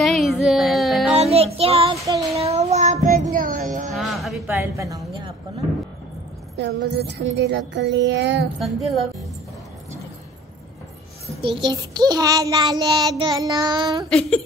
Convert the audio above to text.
अरे क्या करना, वापस जाना। हाँ अभी पायल पहनाऊंगी आपको ना। तो मुझे ठंडी लग रही है। ठंडी लग। ये किसकी है नाले दोनों?